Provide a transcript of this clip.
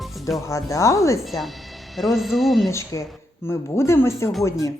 Здогадалися? Розумнички, ми будемо сьогодні.